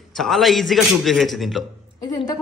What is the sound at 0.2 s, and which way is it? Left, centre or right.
A man's voice, centre.